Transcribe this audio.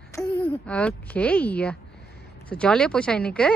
Okay, so ஜாலியாக போச்சா இன்னைக்கு?